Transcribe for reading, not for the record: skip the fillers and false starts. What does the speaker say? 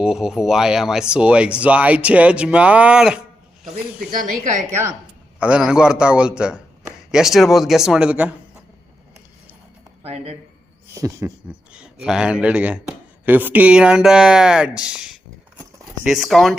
ಓಹೋ, why am I so excited, man? कभी भी पिज्जा नहीं खाया क्या? ಅದ ನನಗೂ ಅರ್ಥ ಆಗೋಲ್ತ. ಎಷ್ಟಿರ್ಬೋದು ಗೆಸ್ ಮಾಡಿದಕ್ಕೆ? 500. 500ಗೆ 1500 ಡಿಸ್ಕೌಂಟ್.